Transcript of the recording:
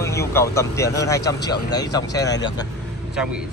Nhu cầu tầm tiền hơn 200 triệu thì lấy dòng xe này được này. Trang bị.